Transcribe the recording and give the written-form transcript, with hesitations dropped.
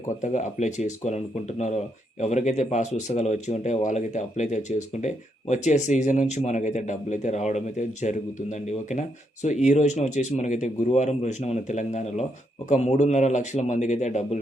కొత్తగా అప్లై చేసుకోవాలనుకుంటున్నారో, ఎవరికైతే పాస్ పుస్తకాలు వచ్చి ఉంటాయో వాళ్ళకైతే అప్లై చేసుకుంటే వచ్చే సీజన్ నుంచి మనకైతే డబ్బులు అయితే రావడం అయితే జరుగుతుందండి. ఓకేనా? సో ఈ రోజున వచ్చేసి మనకైతే గురువారం రోజున మన తెలంగాణలో ఒక 3.5 లక్షల మందికి అయితే డబ్బులు.